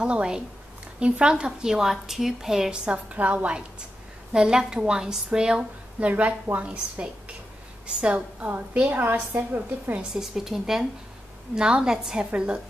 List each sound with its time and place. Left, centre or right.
0.0 s a woman's voice: centre
4.3 s a woman's voice: centre
5.9 s a woman's voice: right
10.1 s a woman's voice: centre